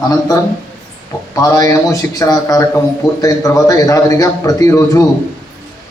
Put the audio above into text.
అనంతరం పారాయణము శిక్షణ కార్యక్రమం పూర్తయిన తర్వాత యథావిధిగా ప్రతిరోజు.